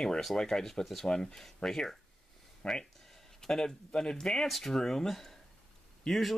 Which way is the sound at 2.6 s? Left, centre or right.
Left.